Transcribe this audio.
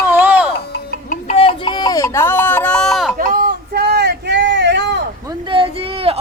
문대지 나와라. 경찰 개혁. 문대지.